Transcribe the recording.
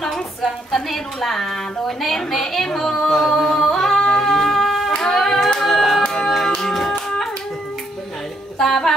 ꞌlống sương căn ꞌnê ꞌlụk lả đôi ꞌnén ꞌnê ꞌếm ơi. Ta ꞌva